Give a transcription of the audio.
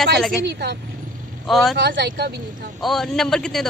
ऐसा लगे? नहीं था और खास जायका भी नहीं था। और नंबर कितने दो?